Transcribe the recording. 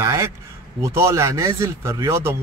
معاك وطالع نازل، فالرياضه.